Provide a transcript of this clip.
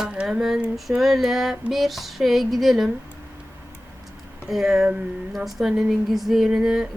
Hemen şöyle bir şeye gidelim. Hastanenin gizli yerine.